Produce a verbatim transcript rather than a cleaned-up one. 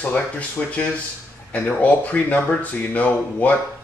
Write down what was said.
Selector switches, and they're all pre-numbered so you know what